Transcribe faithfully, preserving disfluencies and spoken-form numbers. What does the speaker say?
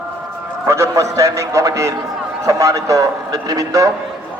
প্রজন্ম স্ট্যান্ডিং কমিটির সম্মানিত নেতৃবৃন্দ।